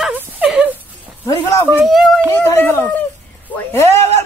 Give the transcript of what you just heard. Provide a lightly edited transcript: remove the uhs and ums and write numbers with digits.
ধরি ফেলাও, ধরি ফেলাও। এবার।